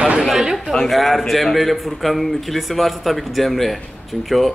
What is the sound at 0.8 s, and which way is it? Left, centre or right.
A man's voice, centre.